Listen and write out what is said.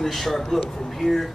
This sharp look from here.